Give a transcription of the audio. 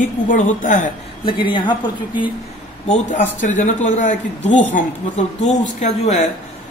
कुबड़ होता है, लेकिन यहाँ पर चूंकि बहुत आश्चर्यजनक लग रहा है कि दो हम्प, मतलब दो उसका जो है।